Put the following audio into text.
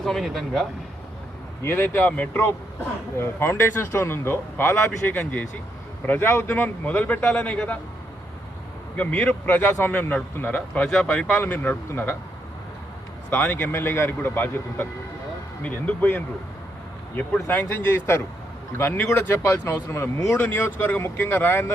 సహితంగా ఏదైతే ఆ metro foundation stone ఉందో పాలాభిషేకం చేసి ప్రజా ఉద్యమం మొదలు పెట్టాలనే కదా. ఇక మీరు ప్రజాస్వామ్యం నడుపుతున్నారా? ప్రజా పరిపాలన మీరు నడుపుతున్నారా? స్థానిక ఎమ్మెల్యే గారికి కూడా బాధ్యత ఉంటుంది. మీరు ఎందుకు పోయినరు, ఎప్పుడు శాంక్షన్ చేయిస్తారు, ఇవన్నీ కూడా చెప్పాల్సిన అవసరం ఉంది. 3 నియోజకవర్గం ముఖ్యంగా రాజేంద్ర.